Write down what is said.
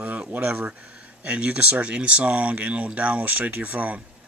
whatever, and you can search any song and it'll download straight to your phone.